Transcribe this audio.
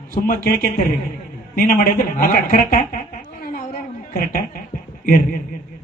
ಸುಮ್ಮ ಕೇಳ್ಕೊಂತೀರಿ. ನೀನ ಮಾಡಿದ್ರೆ ಅಕ್ಕ ಕರೆಕ್ಟಾ? ಕರೆಕ್ಟಾ? ಇರ್ರಿ.